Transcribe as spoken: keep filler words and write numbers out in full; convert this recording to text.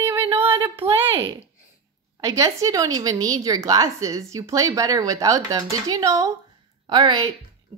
Even know how to play. I guess you don't even need your glasses. You play better without them. Did you know? All right.